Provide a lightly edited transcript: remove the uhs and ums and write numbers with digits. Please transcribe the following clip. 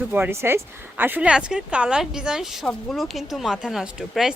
Body size. আসলে আজকের colour design সবগুলো কিন্তু মাথা নষ্ট। প্রাইস।